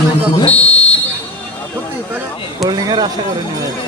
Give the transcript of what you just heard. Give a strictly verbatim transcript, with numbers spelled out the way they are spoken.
গোল্ডিং এর আশা করিনি।